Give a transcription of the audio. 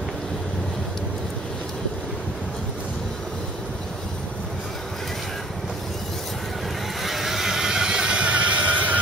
(no speech)